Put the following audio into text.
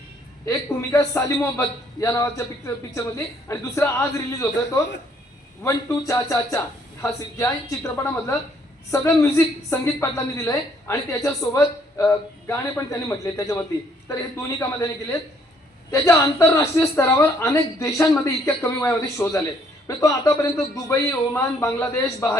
एक भूमिका साली मोहब्बत या नावाच्या पिक्चरमधली आणि दुसरा आज रिलीज होतोय तो 12 चा चा चा हा ज्या चित्रपटामधलं सगळं म्युझिक संगीत पाटलांनी दिलंय आणि त्याच्यासोबत गाणे पण त्यांनी म्हटले त्याच्यामधली. तर हे दोन्ही कामं त्यांनी केलेत. त्याच्या आंतरराष्ट्रीय स्तरावर अनेक देशांमध्ये इतक्या कमी वयामध्ये शो झाले. म्हणजे तो आतापर्यंत दुबई, ओमान, बांगलादेश,